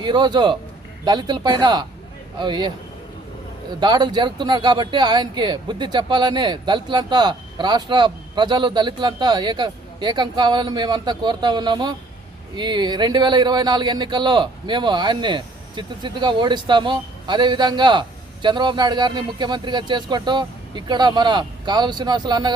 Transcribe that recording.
ఈరోజు దళితుల పైన దాడులు జరుగుతున్నారు కాబట్టి ఆయనకి బుద్ధి చెప్పాలని దళితులంతా, రాష్ట్ర ప్రజలు దళితులంతా ఏకం కావాలని మేమంతా కోరుతా ఉన్నాము. ఈ 2024 ఎన్నికల్లో మేము ఆయన్ని చిత్తు చిత్తుగా ఓడిస్తాము. అదేవిధంగా చంద్రబాబు నాయుడు గారిని ముఖ్యమంత్రిగా చేసుకుంటూ ఇక్కడ మన కాలువ శ్రీనివాసులు అన్న.